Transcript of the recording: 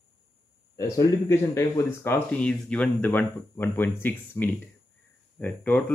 Solidification time for this casting is given the 1.6 minute. Total